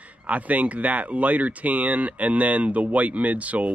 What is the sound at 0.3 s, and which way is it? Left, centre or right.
Speech, right.